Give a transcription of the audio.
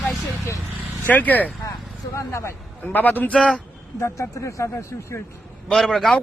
शेळके. शेळके. हा, सुगंधाबाई. आणि बाबा तुमचं? दत्तात्रय सदाशिव शेळके. बरं बरं, गाव?